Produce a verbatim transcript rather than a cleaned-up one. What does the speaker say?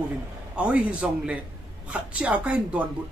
Win a hoi hi zong le khat chi a ka hin don but.